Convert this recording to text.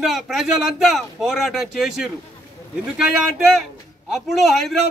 ప్రజలంతా పోరాటం చేసిర్రు. ఎందుకయ్యా అంటే అప్పుడు హైదరాబాద్.